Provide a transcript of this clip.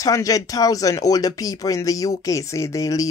800,000 older people in the UK say they live